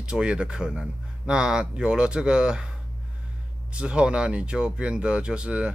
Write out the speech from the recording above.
作业的可能。那有了这个之后呢，你就变得就是。